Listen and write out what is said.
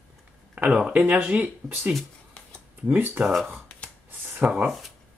Alors, énergie Psy, Mustar, Sarah,